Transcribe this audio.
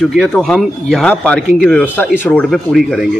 चुकी है, तो हम यहाँ पार्किंग की व्यवस्था इस रोड पे पूरी करेंगे।